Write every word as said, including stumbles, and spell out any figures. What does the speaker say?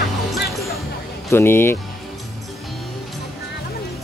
ตัวนี้